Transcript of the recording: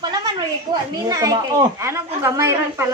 Palaman ra ko mina ay kay ano ko gamay ra pala.